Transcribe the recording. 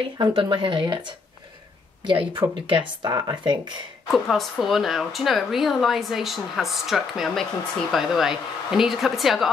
I haven't done my hair yet. Yeah, you probably guessed that, I think. 4:15 now. Do you know, a realisation has struck me. I'm making tea, by the way. I need a cup of tea. I got